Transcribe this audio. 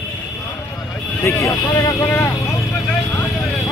नहीं किया।